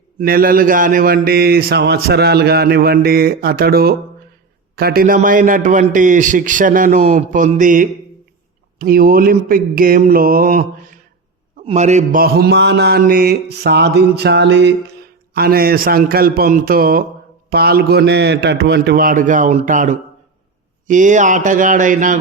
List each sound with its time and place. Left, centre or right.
0.2 s a man's voice: right
11.6 s mantra: right
15.4 s a man's voice: right